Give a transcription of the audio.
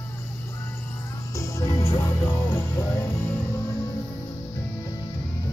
Drunk on a plane.